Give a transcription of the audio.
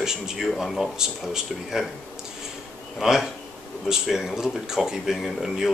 You are not supposed to be having. And I was feeling a little bit cocky, being a new.